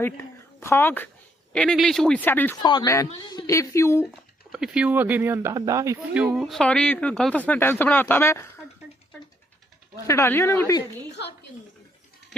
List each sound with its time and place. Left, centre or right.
0.6 s speech: centre
4.5 s speech: centre
10.1 s speech: centre
11.2 s a woman's voice: left